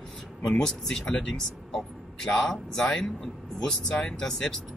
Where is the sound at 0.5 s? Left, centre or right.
Centre.